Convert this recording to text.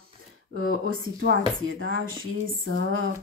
o situație, da? Și să